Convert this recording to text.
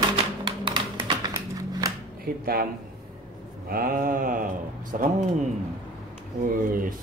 Hitam. Wow, serem. Wih.